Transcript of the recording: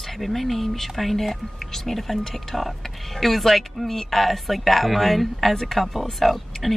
Type in my name, you should find it. I just made a fun TikTok. It was like me, us, like that one as a couple. So anyway.